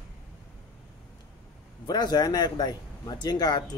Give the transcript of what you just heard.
Mvura zvayanaya kudai, matenga.